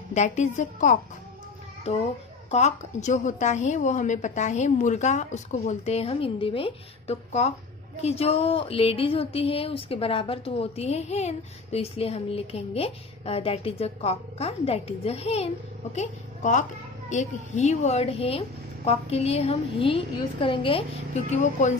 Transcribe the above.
That is a cock. तो Kock जो होता है वो हमें पता है, मुर्गा उसको बोलते हैं हम हिंदी में। तो कॉक की जो लेडीज होती है उसके बराबर तो होती है हेन, तो इसलिए हम लिखेंगे that is a cock का that is a hen. Okay, cock एक ही वर्ड है, कॉक के लिए हम ही यूज करेंगे क्योंकि वो कौन